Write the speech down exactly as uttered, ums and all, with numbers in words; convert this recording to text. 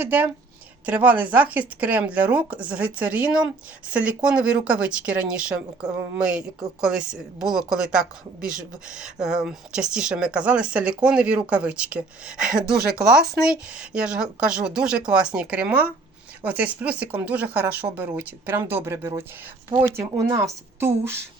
Іде тривалий захист, крем для рук з гліцерином, силіконові рукавички. Раніше ми колись було, коли так більш е, частіше ми казали, силіконові рукавички. Дуже класний, я ж кажу, дуже класні крема. Оцей з плюсиком дуже хорошо беруть, прям добре беруть. Потім у нас туш.